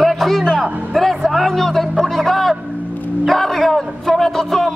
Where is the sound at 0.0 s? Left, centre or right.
Centre.